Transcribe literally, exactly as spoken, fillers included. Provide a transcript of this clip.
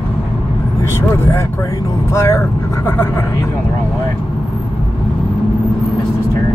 You sure the Acura ain't on fire? Yeah, he's going the wrong way. Missed his turn.